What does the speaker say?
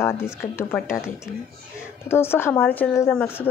इसका दुपट्टा देख लें। तो दोस्तों, हमारे चैनल का मकसद।